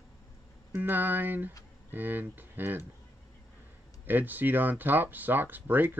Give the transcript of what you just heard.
9, and 10. Ed Seed on top, Sox Breaker.